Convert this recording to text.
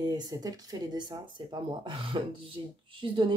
Et c'est elle qui fait les dessins, c'est pas moi. J'ai juste donné